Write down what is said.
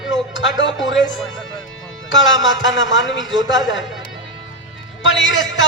નો ખાડો પૂરે છે. કાળા માથાના માનવી જોતા જાય, પણ એ રસ્તા.